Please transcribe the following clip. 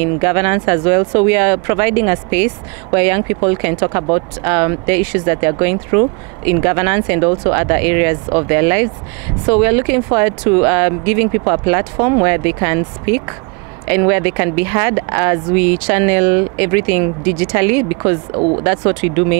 In governance as well. So we are providing a space where young people can talk about the issues that they are going through in governance and also other areas of their lives. So we are looking forward to giving people a platform where they can speak and where they can be heard as we channel everything digitally, because that's what we do.